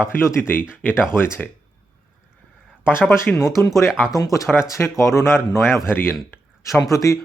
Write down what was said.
গাফিলতিতেই এটা হয়েছে। পাশাপাশি নতুন করে আতঙ্ক ছড়াচ্ছে করোনার নয়া ভ্যারিয়েন্ট। সম্প্রতি